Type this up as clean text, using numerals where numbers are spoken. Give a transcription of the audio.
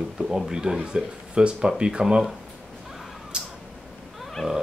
To all breeders is that first puppy come out,